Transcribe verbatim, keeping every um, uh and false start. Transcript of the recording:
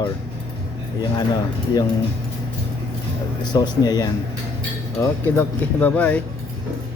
Yung ano, yung sauce niya yan. Okay, okay, bye-bye.